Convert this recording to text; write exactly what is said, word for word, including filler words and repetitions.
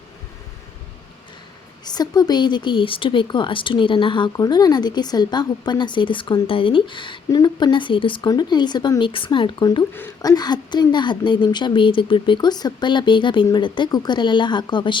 ಸೊಪ್ಪು ಬೇಯೋದಕ್ಕೆ ಎಷ್ಟು ಬೇಕೋ ಅಷ್ಟು ನೀರನ್ನು ಹಾಕ್ಕೊಂಡು ನಾನು ಅದಕ್ಕೆ ಸ್ವಲ್ಪ ಉಪ್ಪನ್ನು ಸೇರಿಸ್ಕೊತಾ ಇದ್ದೀನಿ. ನುಣುಪನ್ನು ಸೇರಿಸ್ಕೊಂಡು ನಾನು ಇಲ್ಲಿ ಸ್ವಲ್ಪ ಮಿಕ್ಸ್ ಮಾಡಿಕೊಂಡು ಒಂದು ಹತ್ತರಿಂದ ಹದಿನೈದು ನಿಮಿಷ ಬೇಯೋದಕ್ಕೆ ಬಿಡಬೇಕು. ಸೊಪ್ಪೆಲ್ಲ ಬೇಗ ಬೆಂದ್ಬಿಡುತ್ತೆ, ಕುಕ್ಕರಲ್ಲೆಲ್ಲ ಹಾಕೋ ಅವಶ್ಯಕತೆ.